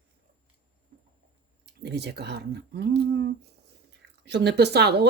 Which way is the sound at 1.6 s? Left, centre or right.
Right.